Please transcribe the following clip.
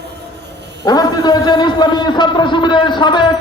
উপস্থিত হয়েছেন ইসলামী ছাত্র শিবিরের সাবেক।